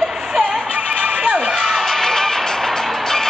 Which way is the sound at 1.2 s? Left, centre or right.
Right.